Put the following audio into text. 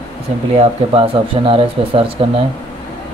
Simply आपके पास option आ रहा है, इस पर सर्च करना है।